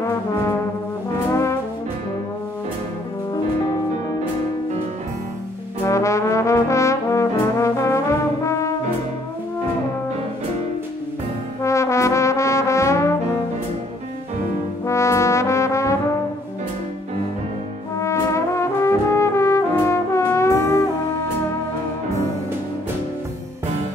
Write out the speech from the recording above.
(no speech)